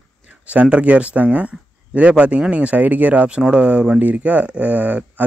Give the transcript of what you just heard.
Centre gears தாங்க. இதிலே பார்த்தீங்கன்னா நீங்கள் சைடு கியர் ஆப்ஷனோட ஒரு வண்டி இருக்குது.